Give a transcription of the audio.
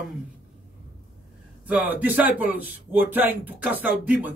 The disciples were trying to cast out demons.